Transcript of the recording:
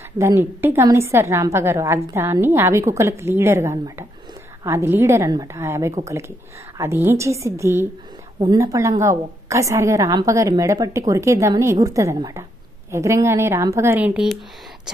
దాన్ని ఇట్టి గమనిస్తారు రాంప గారు. అది దాన్ని 50 కుక్కలకి లీడర్గా అనమాట, అది లీడర్ అనమాట ఆ 50 కుక్కలకి. అది ఏం చేసిద్ది, ఉన్న పళంగా ఒక్కసారిగా రాంపగారి మెడపట్టి కొరికేద్దామని ఎగురుతుంది అనమాట. ఎగరంగానే రాంపగారు ఏంటి,